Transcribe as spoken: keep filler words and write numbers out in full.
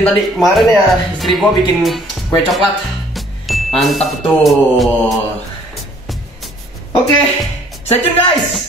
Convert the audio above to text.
Tadi kemarin ya istri gua bikin kue coklat. Mantap betul. Oke, stay tune guys.